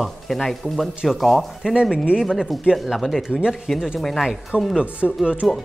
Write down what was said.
hiện nay cũng vẫn chưa có. Thế nên mình nghĩ vấn đề phụ kiện là vấn đề thứ nhất khiến cho chiếc máy này không được sự ưa chuộng.